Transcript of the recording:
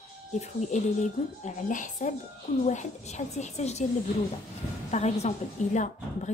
Les fruits et les légumes على حساب كل واحد شحال تيحتاج ديال البرودة. Par exemple الا.